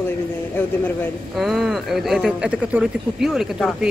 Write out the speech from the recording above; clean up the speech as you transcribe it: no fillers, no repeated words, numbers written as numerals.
Eau de Merveille. А, это который ты купила или который ты